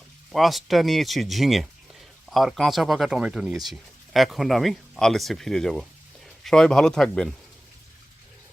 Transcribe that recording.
5টা নিয়েছি ঝিঙে, আর কাঁচা পাকা টমেটো নিয়েছি। এখন আমি আলেসে ফিরে যাব। সবাই ভালো থাকবেন।